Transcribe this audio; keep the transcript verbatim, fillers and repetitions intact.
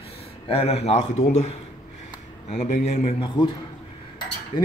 En uh, nou, gedonder. Nou, dat ben ik niet helemaal, maar goed. In